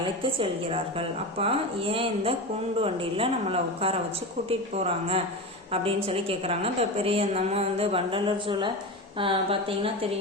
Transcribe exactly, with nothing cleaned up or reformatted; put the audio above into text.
அழைத்து செல்கிறார்கள்? அப்போ ஏன் இந்த கூண்டு வண்டியில் நம்மளை உட்கார வச்சு கூட்டிகிட்டு போகிறாங்க அப்படின்னு சொல்லி கேட்குறாங்க. இப்போ பெரிய நம்ம வந்து வண்டலூர் ஜூவில் பார்த்தீங்கன்னா தெரியும்.